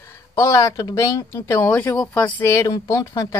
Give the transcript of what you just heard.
Olá, tudo bem? Então hoje eu vou fazer um ponto fantasia.